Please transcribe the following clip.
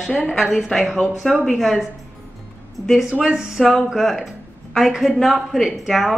At least I hope so, because this was so good. I could not put it down.